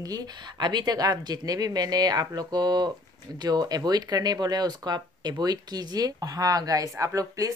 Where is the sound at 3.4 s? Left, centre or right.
Right.